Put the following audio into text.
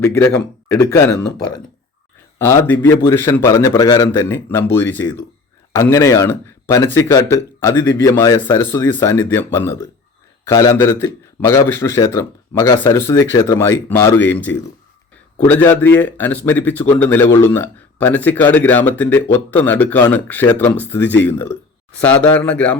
വിഗ്രഹം എടുക്കാനെന്നും പറഞ്ഞു. ആ ദിവ്യപുരുഷൻ പറഞ്ഞ പ്രകാരം തന്നെ നമ്പൂതിരി ചെയ്തു. അങ്ങനെയാണ് പനച്ചിക്കാട്ട് അതിദിവ്യമായ സരസ്വതി സാന്നിധ്യം വന്നത്. കാലാന്തരത്തിൽ മഹാവിഷ്ണു ക്ഷേത്രം മഹാസരസ്വതി ക്ഷേത്രമായി മാറുകയും ചെയ്തു. കുടജാദ്രിയെ അനുസ്മരിപ്പിച്ചുകൊണ്ട് നിലകൊള്ളുന്ന പനച്ചിക്കാട് ഗ്രാമത്തിന്റെ ഒത്ത നടുക്കാണ് ക്ഷേത്രം സ്ഥിതി ചെയ്യുന്നത്. സാധാരണ ഗ്രാമ